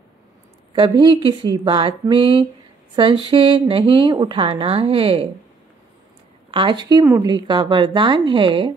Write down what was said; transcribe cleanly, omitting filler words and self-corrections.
कभी किसी बात में संशय नहीं उठाना है। आज की मुरली का वरदान है।